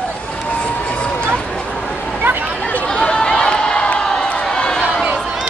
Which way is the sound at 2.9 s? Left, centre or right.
Centre.